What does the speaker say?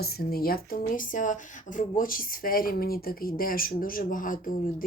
Я втомився в робочій сфері, мені так йде, що дуже багато у людини.